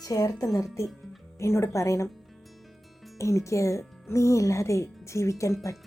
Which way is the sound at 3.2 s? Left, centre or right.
Left.